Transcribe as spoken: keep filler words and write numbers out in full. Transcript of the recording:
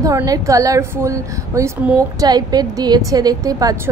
ধরনের কালারফুল ওই স্মোক টাইপের দিয়েছে, দেখতেই পাচ্ছ।